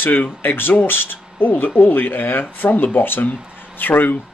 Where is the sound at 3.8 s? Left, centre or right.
Left.